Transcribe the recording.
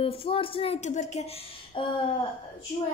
Fortnite perché ci vuole.